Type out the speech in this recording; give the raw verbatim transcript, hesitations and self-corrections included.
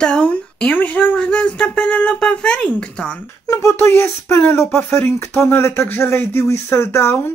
Ja myślałam, że to jest ta Penelopa Farrington. No bo to jest Penelopa Farrington, ale także Lady Whistledown.